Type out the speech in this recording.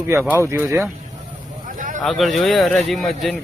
રૂપિયા ભાવ થયો છે. આગળ જોઈએ હરાજીમાં જઈને.